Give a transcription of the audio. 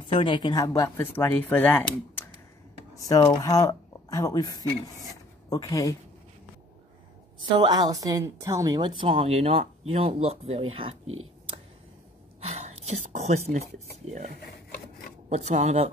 So they can have breakfast ready for them. So how about we feast, okay? So Allison, tell me, what's wrong? You don't look very happy. It's just Christmas this year. What's wrong about